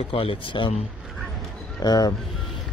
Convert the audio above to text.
Call it.